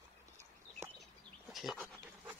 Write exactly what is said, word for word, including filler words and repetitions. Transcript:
โอเค